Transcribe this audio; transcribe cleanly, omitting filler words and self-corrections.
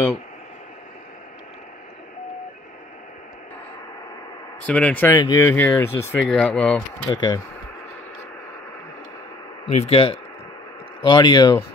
So what I'm trying to do here is just figure out, well, okay. We've got audio.